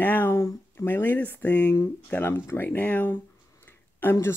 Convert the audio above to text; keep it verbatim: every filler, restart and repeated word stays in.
Now, my latest thing that I'm right now, I'm just